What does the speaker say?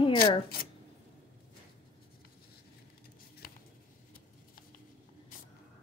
Here.